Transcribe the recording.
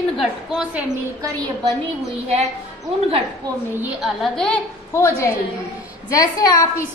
घटकों से मिलकर ये बनी हुई है उन घटकों में ये अलग हो जाएगी। जैसे आप इस